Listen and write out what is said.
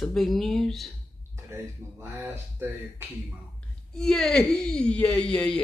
The big news. Today's my last day of chemo. Yay, yay, yay, yay.